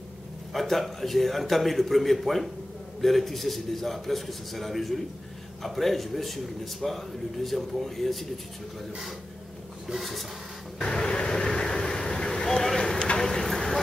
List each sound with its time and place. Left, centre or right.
0.5 s speech: centre
9.9 s speech: centre
10.8 s vehicle: centre